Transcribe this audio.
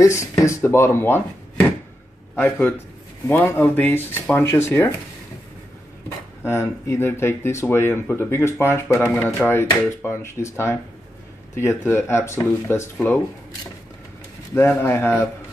This is the bottom one. I put one of these sponges here and either take this away and put a bigger sponge, but I'm gonna try their sponge this time to get the absolute best flow. Then I have